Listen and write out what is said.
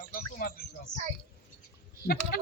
তোমাদের সব।